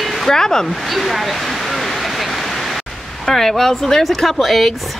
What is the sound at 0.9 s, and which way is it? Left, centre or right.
Speech, centre.